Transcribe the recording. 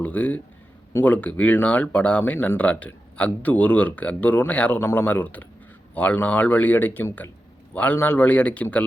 பொழுது உங்களுக்கு வீழ்நாள் படாமை நன்றாற்று. அஃது ஒருவருக்கு, அஃது ஒருவர்னா யாரோ நம்மளை மாதிரி ஒருத்தர், வாழ்நாள் வழியடைக்கும் கல். வாழ்நாள் வழியடைக்கும் கல்.